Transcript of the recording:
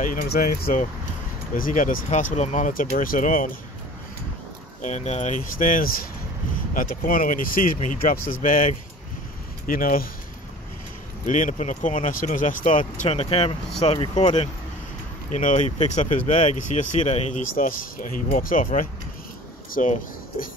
You know what I'm saying? So, because he got this hospital monitor bracelet on, and he stands at the corner. When he sees me, he drops his bag, you know, lean up in the corner. As soon as I start turn the camera, start recording, you know, he picks up his bag. You see that, and he starts and he walks off, right? So.